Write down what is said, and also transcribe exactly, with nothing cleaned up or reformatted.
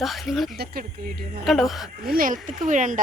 നിങ്ങൾ ഇതൊക്കെ എടുക്ക് വീഡിയോ. കണ്ടോ? നീ നിലത്തേക്ക് വീഴണ്ട.